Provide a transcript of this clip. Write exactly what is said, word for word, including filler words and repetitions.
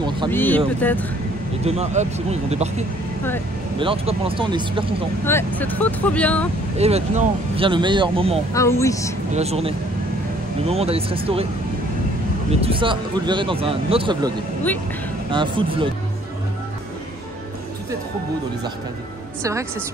Entre amis. Oui, euh, peut-être. Et demain, hop, c'est bon, ils vont débarquer. Ouais. Mais là, en tout cas, pour l'instant, on est super contents. Ouais, c'est trop trop bien. Et maintenant vient le meilleur moment Ah oui. de la journée. Le moment d'aller se restaurer. Mais tout ça, vous le verrez dans un autre vlog. Oui. Un food vlog. Tout est trop beau dans les arcades. C'est vrai que c'est super.